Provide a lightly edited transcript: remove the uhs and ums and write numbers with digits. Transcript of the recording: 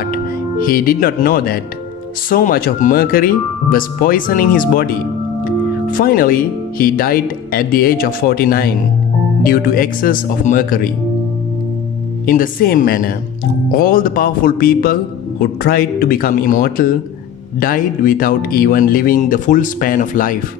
He did not know that so much of mercury was poisoning his body. Finally, he died at the age of 49 due to excess of mercury. In the same manner, all the powerful people who tried to become immortal died without even living the full span of life.